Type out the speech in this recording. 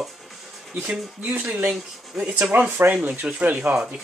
You can usually link, it's a one frame link, so it's really hard. You